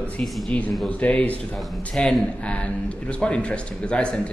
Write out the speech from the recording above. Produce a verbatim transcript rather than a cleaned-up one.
C C Gs in those days, two thousand ten, and it was quite interesting because I sent